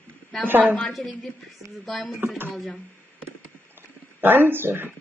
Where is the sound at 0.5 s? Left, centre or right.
Right.